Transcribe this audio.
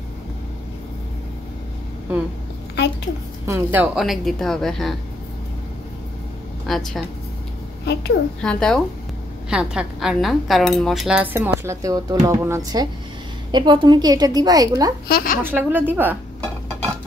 হুম। দাও, অনেক দিতে হবে। হ্যাঁ আচ্ছা, হ্যাঁ দাও। হ্যাঁ থাক, আর না, কারণ মশলা আছে, মশলাতেও তো লবণ আছে। এরপর তুমি কি এটা দিবা, এগুলা মশলাগুলো দিবা?